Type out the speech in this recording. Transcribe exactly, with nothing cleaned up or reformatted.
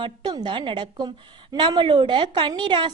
மட்டும்தான் நடக்கும். நம்மளோட கன்னிராசி.